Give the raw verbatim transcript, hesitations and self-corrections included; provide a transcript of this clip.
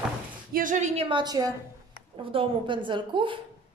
Jeżeli nie macie w domu pędzelków,